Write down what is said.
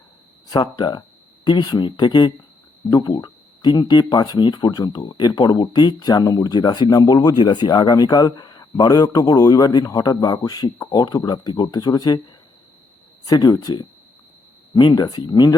7টা 30 minute থেকে দুপুর 3টে 5 মিনিট পর্যন্ত। এর পরবর্তী 4 নম্বর যে রাশির নাম বলবো, যে রাশি আগামীকাল 12ই অক্টোবর রবিবার দিন হঠাৎ বা আকস্মিক অর্থপ্রাপ্তি ঘটতে চলেছে, সেটি হচ্ছে মীন রাশি। মীন।